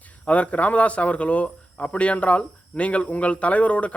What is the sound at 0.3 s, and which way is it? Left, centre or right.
Speech, left.